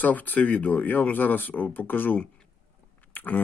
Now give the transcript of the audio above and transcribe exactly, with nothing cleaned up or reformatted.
Це відео. Я вам зараз покажу.